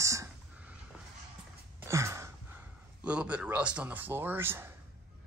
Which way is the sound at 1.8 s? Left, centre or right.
Centre.